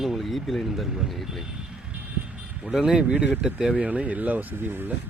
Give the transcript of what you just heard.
உங்களுக்கு EB line தான் இருக்கு பாருங்க. EB line. உடனே வீடு கட்ட தேவையான எல்லா வசதியும் உள்ள.